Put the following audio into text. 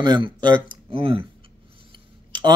I mean, like,